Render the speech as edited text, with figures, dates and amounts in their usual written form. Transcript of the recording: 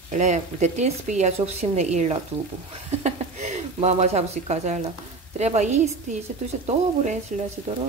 Але в дитинстві я зовсім не їла дубу. Мама завжди казала, треба їсти, це дуже добре для здоров'я.